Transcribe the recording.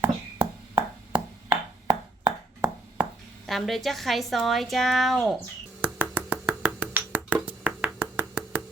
ต๋ามด้วยจะไคร้ซอยเจ้า